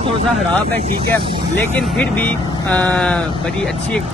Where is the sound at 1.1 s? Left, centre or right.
Centre.